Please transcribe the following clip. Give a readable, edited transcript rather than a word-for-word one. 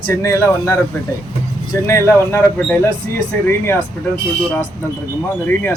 சென்னையில் வண்ணாரப்பேட்டை. சென்னையில் வண்ணாரப்பேட்டையில் CSI Renee ஹாஸ்பிட்டல்னு சொல்லிட்டு ஒரு ஹாஸ்பிட்டல் இருக்குமா. அந்த ரீனி.